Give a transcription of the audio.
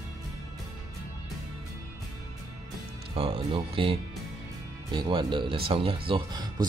Đó, ấn OK. Để các bạn đợi là xong nhá. Rồi.